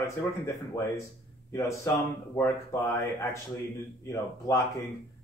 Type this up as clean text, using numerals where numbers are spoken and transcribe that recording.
They work in different ways. You know, some work by actually, you know, blocking